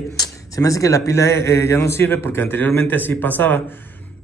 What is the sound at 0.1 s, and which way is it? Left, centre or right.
Speech, centre.